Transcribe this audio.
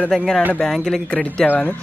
ഇതെങ്ങനെയാണ് ബാങ്കിലേക്ക് ക്രെഡിറ്റ് ആവാന്ന്.